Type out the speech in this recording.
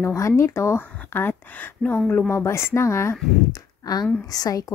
Kinuha nito at noong lumabas na nga ang